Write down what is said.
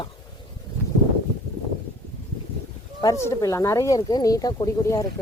பறிச்சுட்டு போயிடலாம். நிறைய இருக்குது, நீட்டாக கொடி கொடியாக இருக்குது.